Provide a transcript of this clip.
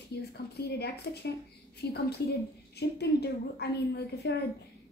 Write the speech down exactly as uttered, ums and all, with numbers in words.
If you've completed Extra Chimp, if you completed Chimp in the, I mean, like if you're a